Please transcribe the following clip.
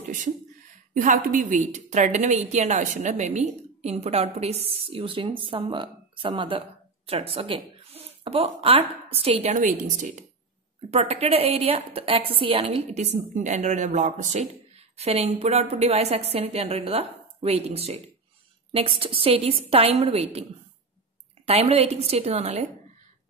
Situation you have to be wait. ത്രെഡിന് wait ചെയ്യേണ്ട ആവശ്യമുണ്ട്. Maybe input output is used in some other threads, okay? അപ്പോൾ ആ state ആണ് waiting state. Protected area access ചെയ്യുകയാണെങ്കിൽ it is enter in the blocked state. If input output device access ചെയ്യുകയാണെങ്കിൽ enter in the waiting state. Next state is timed waiting. Timed waiting state എന്ന് പറഞ്ഞാൽ